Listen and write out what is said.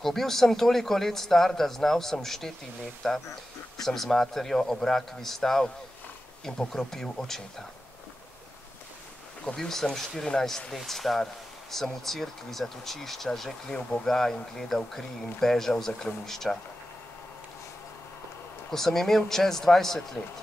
Ko bil sem toliko let star, da znal sem šteti leta, sem z materjo ob rakvi stal in pokropil očeta. Ko bil sem 14 let star, sem v cerkvi zatočišča že klel Boga in gledal kri in bežal z zaklonišča. Ko sem imel čez 20 let,